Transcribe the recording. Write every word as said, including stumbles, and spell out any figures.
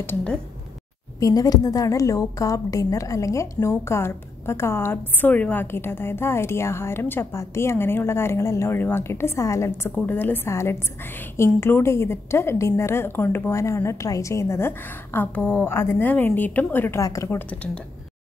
പിന്നെ വരുന്നതാണ് law carb dinner അല്ലെങ്കിൽ നോ കാർബ്. അപ്പോൾ കാർബ്സ് ഒഴിവാക്കിയിട്ട്, അതായത് അരിയാഹാരം, ചപ്പാത്തി അങ്ങനെയുള്ള കാര്യങ്ങളെല്ലാം ഒഴിവാക്കിയിട്ട് സാലഡ്സ്, കൂടുതൽ സാലഡ്സ് ഇൻക്ലൂഡ് ചെയ്തിട്ട് ഡിന്നർ കൊണ്ടുപോകാനാണ് ട്രൈ ചെയ്യുന്നത്. അപ്പോൾ അതിന് വേണ്ടിയിട്ടും ഒരു ട്രാക്കർ കൊടുത്തിട്ടുണ്ട്.